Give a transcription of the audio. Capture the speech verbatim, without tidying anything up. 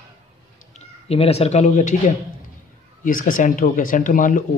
ये मेरा सर्कल हो गया, ठीक है। ये इसका सेंटर हो गया, सेंटर मान लो ओ।